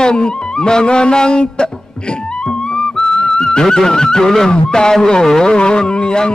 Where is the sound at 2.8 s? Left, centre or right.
Left.